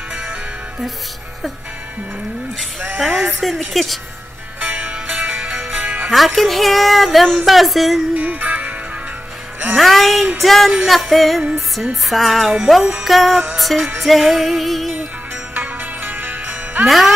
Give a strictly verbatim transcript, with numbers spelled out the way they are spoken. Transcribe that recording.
The buzz in the kitchen. I can hear them buzzing, and I ain't done nothing since I woke up today. Now.